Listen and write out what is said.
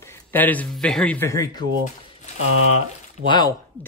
That is very, very cool. Wow.